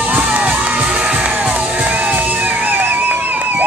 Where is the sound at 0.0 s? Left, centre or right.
Right.